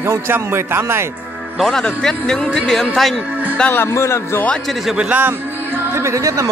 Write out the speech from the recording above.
2018 này. Đó là được test những thiết bị âm thanh đang làm mưa làm gió trên thị trường Việt Nam. Thiết bị thứ nhất là một.